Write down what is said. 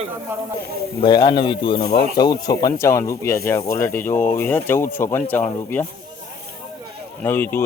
ભાઈ, આ નવી તુવેરનો ભાવ 1455 રૂપિયા છે. આ ક્વોલિટી જોવો આવી છે, 1455 રૂપિયા નવી તુવેર.